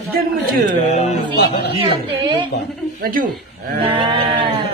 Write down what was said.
Jangan maju. Sini, Dek. Maju. Nah.